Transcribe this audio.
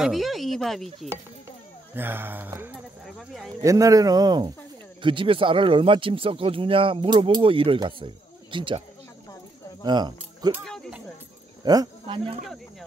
밥이야 이 밥이지. 야, 옛날에는 그 집에 쌀을 얼마쯤 섞어주냐 물어보고 일을 갔어요. 진짜. 어. 어? 맞냐?